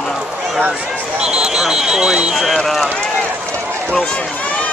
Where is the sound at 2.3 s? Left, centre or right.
Centre.